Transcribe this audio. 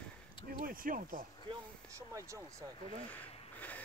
Një lloj si janë këta? Kjo janë shumë më gjonë se. Po dhe?